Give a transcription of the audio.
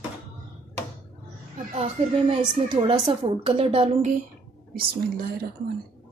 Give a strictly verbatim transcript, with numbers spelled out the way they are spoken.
अब आखिर में मैं इसमें थोड़ा सा फूड कलर डालूंगी। बिस्मिल्लाहिर्रहमानिर्रहीम।